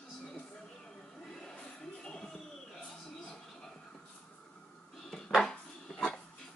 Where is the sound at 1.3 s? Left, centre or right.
Centre.